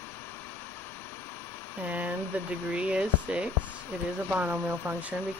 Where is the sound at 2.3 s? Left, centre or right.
Right.